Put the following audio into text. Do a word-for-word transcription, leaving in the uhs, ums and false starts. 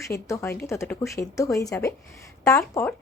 সেদ্ধ হয়নি ততটুকু সেদ্ধ হয়ে যাবে। তারপর।